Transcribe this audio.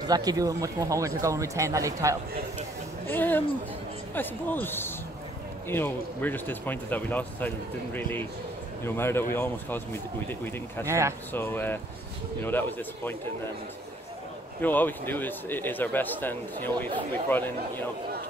Does that give you much more hunger to go and retain that league title? I suppose, you know, we're just disappointed that we lost the title. It didn't really, you know, matter that we almost caught them. We didn't catch them. So, you know, that was disappointing. And, you know, all we can do is our best. And, you know, we've brought in, you know,